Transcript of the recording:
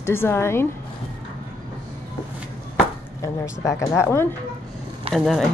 Design. And there's the back of that one. And then I